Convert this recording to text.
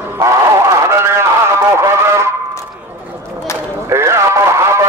أهلا يا أبو خضر، يا مرحبا.